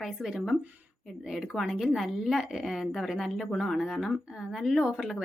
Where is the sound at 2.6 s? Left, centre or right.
Centre.